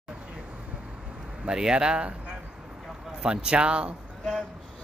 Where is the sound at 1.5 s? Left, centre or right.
Centre.